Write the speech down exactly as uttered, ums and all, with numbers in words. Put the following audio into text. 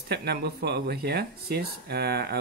Step number four over here, since uh,